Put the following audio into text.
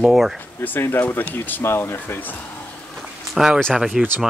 Lore. You're saying that with a huge smile on your face. I always have a huge smile.